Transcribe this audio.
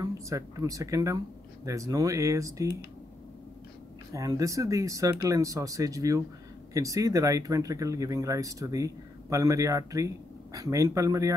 Septum secundum, there's no ASD. And this is the circle and sausage view. You can see the right ventricle giving rise to the pulmonary artery, main pulmonary